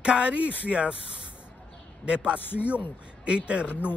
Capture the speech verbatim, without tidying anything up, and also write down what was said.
Caricias de pasión y ternura.